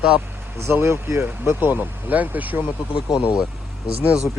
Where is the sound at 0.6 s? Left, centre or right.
Right.